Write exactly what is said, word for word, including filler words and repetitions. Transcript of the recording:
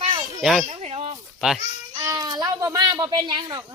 ยัง พี่น้อง ไป อ่าเราบ่มาบ่เป็นหยังดอก.